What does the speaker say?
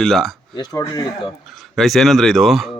ಇಲ್ಲ. ಎಷ್ಟು water ಹಿಡಿತು? Guys, ಏನಂದ್ರೆ ಇದು?